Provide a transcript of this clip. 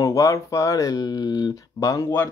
Warfare, el Vanguard.